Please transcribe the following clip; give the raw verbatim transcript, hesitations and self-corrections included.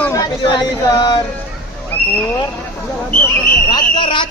Happy Diwali sir. Raj sir, Raj.